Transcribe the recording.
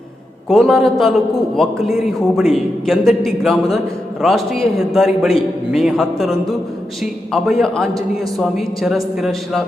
ಕೋಲಾರ ತಾಲೂಕು ವಕ್ಕಲೇರಿ ಹೋಬಳಿ ಕೆಂದಟ್ಟಿ ಗ್ರಾಮದ ರಾಷ್ಟ್ರೀಯ ಹೆದ್ದಾರಿ ಬಳಿ ಮೇ 10ರಂದು ಶ್ರೀ ಅಭಯ ಆಂಜನೇಯ ಸ್ವಾಮಿ ಚರಸ್ಥಿರ ಶಿಲಾ.